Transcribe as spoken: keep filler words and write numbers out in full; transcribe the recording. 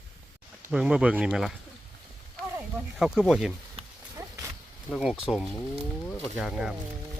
เบิ่งมาเบิ่งนี่ไหมล่ะ เขาคือบ่เห็น ละโงกสมโอ้ยบักอย่างงาม